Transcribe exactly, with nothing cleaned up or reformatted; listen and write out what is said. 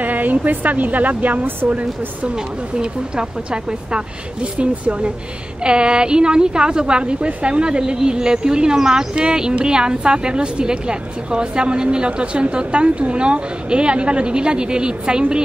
In questa villa l'abbiamo solo in questo modo, quindi purtroppo c'è questa distinzione. Eh, in ogni caso, guardi, questa è una delle ville più rinomate in Brianza per lo stile eclettico. Siamo nel milleottocentottantuno e a livello di villa di delizia in Brianza